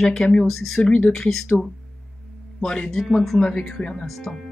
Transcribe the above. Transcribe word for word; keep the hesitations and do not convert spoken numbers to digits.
Jacques Amyot, c'est celui de Christo. Bon allez, dites-moi que vous m'avez cru un instant.